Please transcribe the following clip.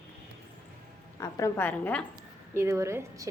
அப்புறம் பாருங்கள், இது ஒரு